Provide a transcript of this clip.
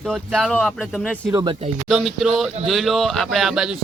તો ચાલો આપણે તમને શીરો બતાવીએ. તો મિત્રો, જોઈ લો, આપણે આ બાજુ.